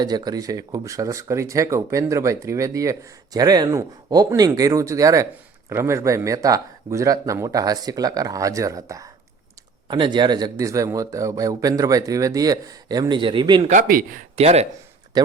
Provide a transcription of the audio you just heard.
જે કરી છે એ ખૂબ સરસ કરી છે કે ઉપેન્દ્રભાઈ ત્રિવેદીએ જ્યારે એનું ઓપનિંગ કર્યું હતું ત્યારે રમેશભાઈ મહેતા, ગુજરાતના મોટા હાસ્ય કલાકાર, હાજર હતા. અને જ્યારે જગદીશભાઈ ઉપેન્દ્રભાઈ ત્રિવેદીએ એમની જે રિબિન કાપી ત્યારે.